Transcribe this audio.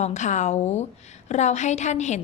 ของเขา เราให้ท่านเห็น